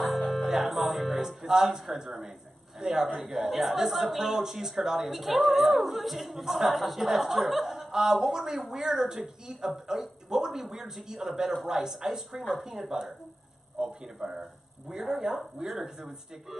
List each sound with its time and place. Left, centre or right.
0.0 s music: centre
1.4 s a man's voice: centre
5.1 s speech: centre
7.9 s speech: centre
13.7 s a man's voice: right